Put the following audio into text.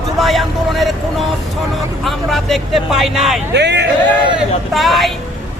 জুলাই আন্দোলনের কোনো সনদ আমরা দেখতে পাই নাই। তাই।